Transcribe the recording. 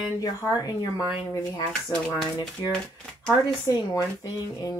And your heart and your mind really has to align. If your heart is saying one thing and